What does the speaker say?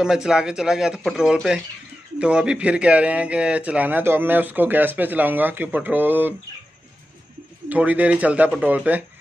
मैं चला के चला गया था पेट्रोल पे, तो अभी फिर कह रहे हैं कि चलाना है, तो अब मैं उसको गैस पे चलाऊँगा क्योंकि पेट्रोल थोड़ी देर ही चलता है पेट्रोल पे।